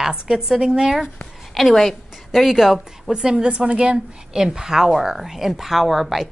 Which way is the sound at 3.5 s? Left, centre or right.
Right.